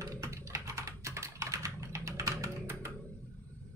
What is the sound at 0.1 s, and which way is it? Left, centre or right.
Typing, right.